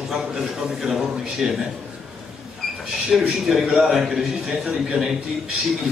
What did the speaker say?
Quattro telescopi che lavorano insieme, si è riusciti a rivelare anche l'esistenza di pianeti simili.